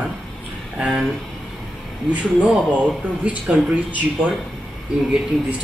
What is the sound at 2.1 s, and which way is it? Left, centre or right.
Speech, centre.